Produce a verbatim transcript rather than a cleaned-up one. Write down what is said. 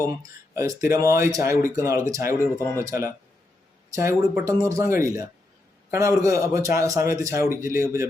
സ്ഥിരമായി ചായ കുടിക്കുന്ന ആൾക്ക് ചായ കുടി നിർത്തണമെന്ന് വെച്ചാൽ ചായ കുടി പെട്ടെന്ന് നിർത്താൻ കഴിയില്ല. കാരണം അവർക്ക് അപ്പോൾ ചായ സമയത്ത് ചായ കുടിച്ചില്ലെങ്കിൽ.